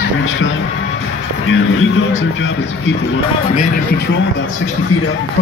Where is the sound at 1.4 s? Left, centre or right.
Left.